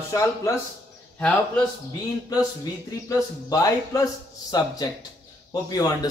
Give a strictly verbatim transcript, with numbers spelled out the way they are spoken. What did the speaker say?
Shall plus have plus been plus V three plus by plus subject. Hope you understand.